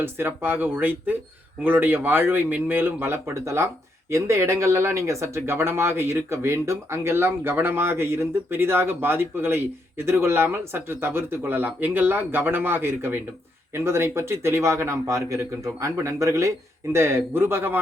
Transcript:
சிறப்பாக உழைத்து உங்களுடைய வாழ்வை மென்மேலும் வளப்படுத்தலாம். எந்த இடங்கள்லாம் நீங்கள் சற்று கவனமாக இருக்க வேண்டும், அங்கெல்லாம் கவனமாக இருந்து பெரிதாக பாதிப்புகளை எதிர்கொள்ளாமல் சற்று தவிர்த்து கொள்ளலாம். எங்கெல்லாம் கவனமாக இருக்க வேண்டும் என்பதனை பற்றி தெளிவாக நாம் பார்க்க இருக்கின்றோம். அன்பு நண்பர்களே, இந்த குரு பகவான்.